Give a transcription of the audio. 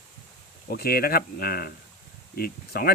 โอเคนะครับ อีก2